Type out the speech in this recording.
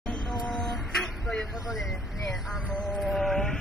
地域ということでですね、